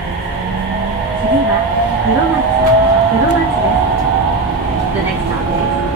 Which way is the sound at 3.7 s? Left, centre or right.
Right.